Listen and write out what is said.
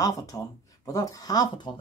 Half a ton, but that half a ton.